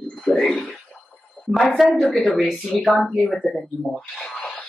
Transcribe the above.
Vague. My friend took it away, so we can't play with it anymore.